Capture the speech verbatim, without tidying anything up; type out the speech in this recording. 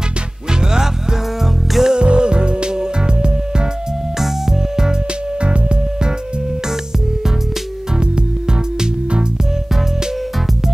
When I found you.